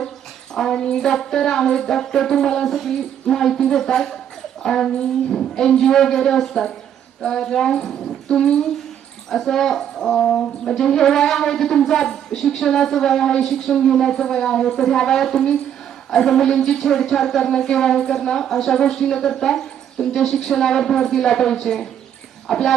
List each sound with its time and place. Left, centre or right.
0.5 s speech: centre